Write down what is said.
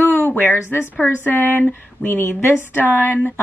Ooh, where's this person? We need this done.